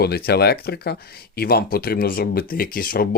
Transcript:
Електрика, і вам потрібно зробити якісь роботи.